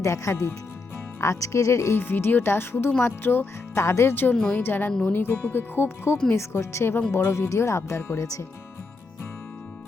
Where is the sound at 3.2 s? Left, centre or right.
Left.